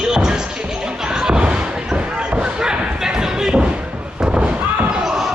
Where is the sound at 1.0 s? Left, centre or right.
Centre.